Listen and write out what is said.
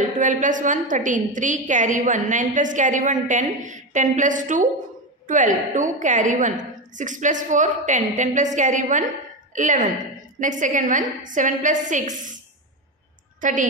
12 plus 1 13, 3 carry 1, 9 plus carry 1 10, 10 plus 2 12, 2 carry 1, 6 plus 4 10, 10 plus carry 1 11. Next second one, 7 plus 6 13.